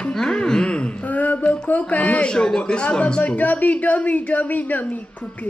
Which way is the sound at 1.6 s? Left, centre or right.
Left.